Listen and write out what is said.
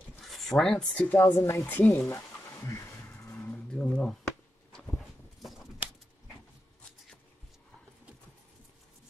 France 2019. Do a little.